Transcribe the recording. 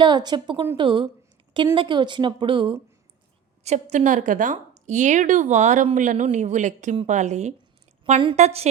ఇలా చెప్పుకుంటూ కిందకి వచ్చినప్పుడు చెప్తున్నారు కదా, 7 వారములను నీవు లెక్కింపాలి, పంట.